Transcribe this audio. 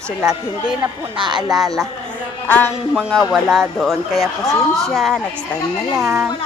Sila at hindi na po naalala ang mga wala doon. Kaya pasensya, next time na lang.